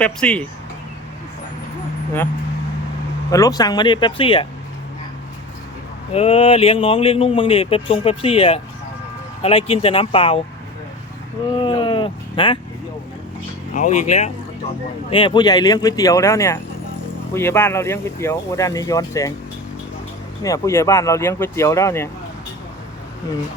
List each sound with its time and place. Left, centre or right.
0.0 s speech: centre
3.3 s speech: centre
6.1 s speech: left
11.6 s a sound: centre
13.7 s speech: left
15.1 s speech: centre
20.4 s speech: centre